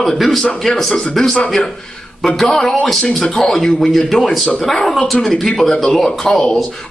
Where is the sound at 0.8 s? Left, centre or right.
Centre.